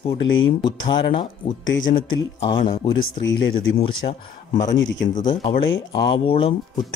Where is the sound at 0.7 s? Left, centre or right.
Centre.